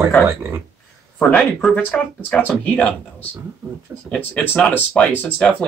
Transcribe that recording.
White Lightning. For 90 proof, it's got some heat on the nose. Oh, interesting. It's not a spice. It's definitely